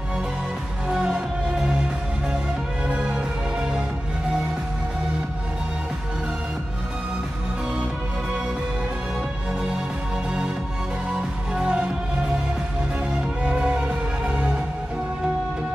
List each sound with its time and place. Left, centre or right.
0.8 s music: centre
2.9 s music: centre
11.1 s music: centre
13.4 s music: centre